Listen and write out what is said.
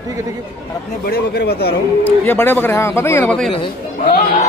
ठीक है, ठीक है। और अपने बड़े बकरे बता रहा हूँ। ये बड़े बकरे, हाँ बताइए ना, बताइए ना।